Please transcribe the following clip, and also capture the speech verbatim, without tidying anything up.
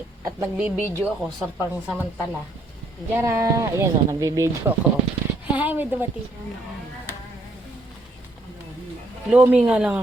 At nagbibideo ako sa pangsamantala. Jara! Ayan o, nagbibideo ako. Hi, may dumating. Lomi nga lang.